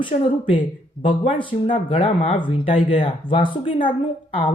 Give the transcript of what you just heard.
રૂપે ભગવાન શિવના ગળામાં વીંટાઈ ગયા. વાસુકી નાગનું.